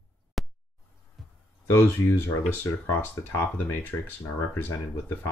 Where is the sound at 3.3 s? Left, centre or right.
Left.